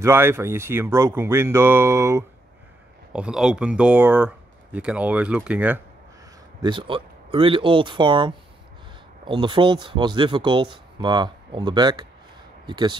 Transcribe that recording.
Drive and you see a broken window of an open door, you can always looking, eh? This really old farm. On the front was difficult, but on the back you can see.